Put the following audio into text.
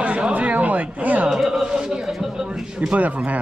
I'm like, damn. You play that from hand.